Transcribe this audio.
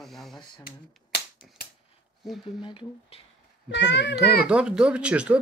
Dala sam im. Ubi me ljudi. Dobro, dobro, dobit ćeš.